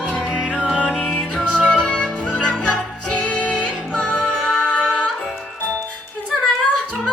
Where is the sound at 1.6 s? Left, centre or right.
Centre.